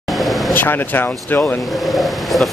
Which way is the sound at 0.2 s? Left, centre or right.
Centre.